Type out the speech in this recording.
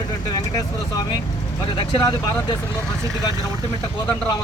వెంకటేశ్వర స్వామి మరి దక్షిణాది భారతదేశంలో ప్రసిద్ధిగాంచిన ఒంటిమిట్ట కోదండరామ.